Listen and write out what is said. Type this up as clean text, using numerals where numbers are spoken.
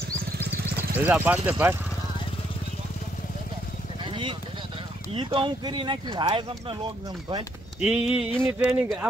રજા પાડ દે ભાઈ. ઈ તો હું કરી નાખીશ હાઈ જમ્પ ને લોંગ જમ્પ ભાઈ. એની ટ્રેનિંગ.